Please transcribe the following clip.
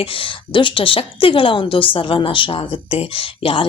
ದುಷ್ಟ ಶಕ್ತಿಗಳ ಒಂದು ಸರ್ವನಾಶ ಆಗುತ್ತೆ. ಯಾರೇ.